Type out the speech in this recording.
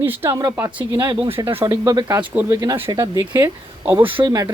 জিনিসটা আমরা পাচ্ছি কিনা এবং সেটা সঠিকভাবে কাজ করবে কিনা সেটা দেখে অবশ্যই।